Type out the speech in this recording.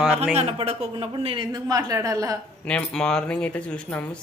Morning కనపడకోకున్నప్పుడు నేను ఎందుకు మాట్లాడాలా? నేను మార్నింగ్ అయితే చూసినాము.